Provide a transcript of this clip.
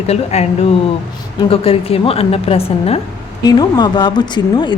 And ఇంకొకరికి ఏమో అన్నప్రసన్న. నేను మా బాబు చిన్ను.